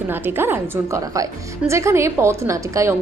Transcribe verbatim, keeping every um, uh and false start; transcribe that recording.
নাটিকার আয়োজন করা হয়, যেখানে পথ নাটিকায়।